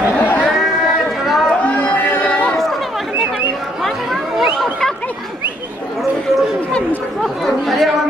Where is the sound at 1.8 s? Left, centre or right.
Centre.